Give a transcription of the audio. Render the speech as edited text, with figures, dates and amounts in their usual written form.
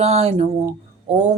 নমঃ। ওম।